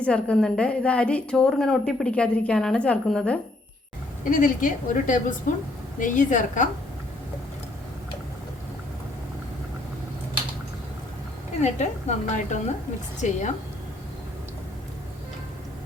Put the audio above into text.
ചേർക്കുന്നുണ്ട്. ഇത് അരി ചോറിങ്ങനെ ഒട്ടിപ്പിടിക്കാതിരിക്കാനാണ് ചേർക്കുന്നത്. ഇനി ഇതിലേക്ക് 1 ടേബിൾ സ്പൂൺ നെയ്യ് ചേർക്കാം. എന്നിട്ട് നന്നായിട്ടൊന്ന് മിക്സ് ചെയ്യാം.